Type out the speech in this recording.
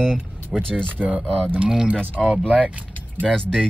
Which is the moon that's all black. That's day